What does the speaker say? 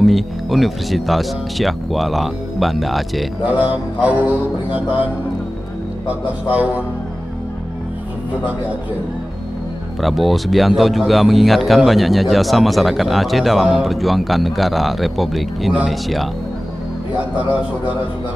Universitas Syiah Kuala, Banda Aceh. Dalam haul peringatan 14 tahun tsunami Aceh. Prabowo Subianto juga mengingatkan banyaknya jasa masyarakat Aceh dalam memperjuangkan negara Republik Indonesia. Di antara saudara-saudara.